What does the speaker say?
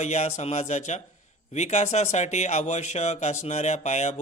या समाजाच्या विकासासाठी आवश्यक असणाऱ्या पायाभूत.